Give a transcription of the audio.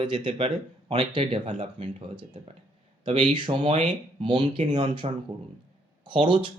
যেতে পারে, অনেকটাই ডেভেলপমেন্ট হয়ে যেতে পারে। তবে এই সময়ে মনকে নিয়ন্ত্রণ করুন, খরচ।